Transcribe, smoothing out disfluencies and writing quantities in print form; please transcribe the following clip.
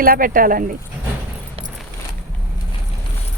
ఇలా పెట్టాలండి.